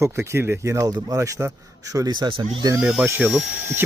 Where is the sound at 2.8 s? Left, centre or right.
Centre.